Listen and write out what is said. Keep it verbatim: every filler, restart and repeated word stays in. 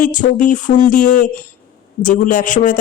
ছবি ফুল দিয়ে, যেগুলো একসময়।